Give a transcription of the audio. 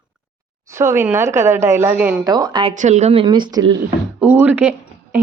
So విన్నారు కదా dialogue ఏంటో. యాక్చువల్గా మేము స్టిల్ ఊరికే.